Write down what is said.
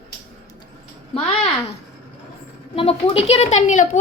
மா, நம்ம குடிக்கிற தண்ணியில்.